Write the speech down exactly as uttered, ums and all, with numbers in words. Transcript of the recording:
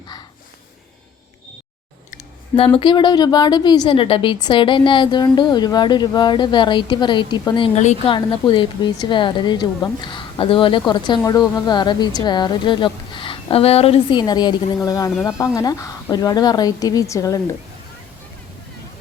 നമുക്കിവിടെ ഒരുപാട് ബീച്ച് ഉണ്ട് കേട്ടോ. ബീച്ച് സൈഡ് തന്നെ ആയതുകൊണ്ട് ഒരുപാട് ഒരുപാട് വെറൈറ്റി വെറൈറ്റി. ഇപ്പോൾ നിങ്ങൾ ഈ കാണുന്ന പുതിയ ബീച്ച് വേറൊരു രൂപം, അതുപോലെ കുറച്ചങ്ങോട്ട് പോകുമ്പോൾ വേറെ ബീച്ച്, വേറൊരു ലൊ വേറൊരു സീനറി ആയിരിക്കും നിങ്ങൾ കാണുന്നത്. അപ്പോൾ അങ്ങനെ ഒരുപാട് വെറൈറ്റി ബീച്ചുകളുണ്ട്.